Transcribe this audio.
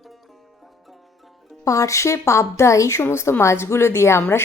পার্শে, পাবদা এই সমস্ত মাছগুলো দিয়ে আমরা।